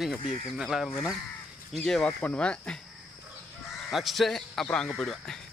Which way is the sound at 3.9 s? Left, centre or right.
Centre.